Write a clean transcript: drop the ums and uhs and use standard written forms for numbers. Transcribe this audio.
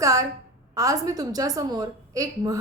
नमस्कार, आज मी तुमच्यासमोर एक